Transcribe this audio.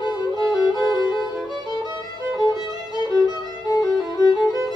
(no speech)